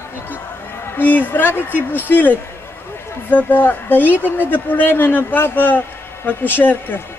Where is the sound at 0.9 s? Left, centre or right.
Left.